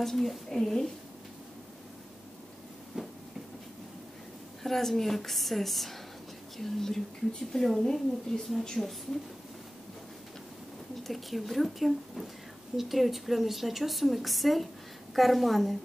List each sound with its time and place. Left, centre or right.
0.0 s speech: centre
2.9 s a sound: centre
4.6 s a woman's voice: centre
11.1 s a woman's voice: centre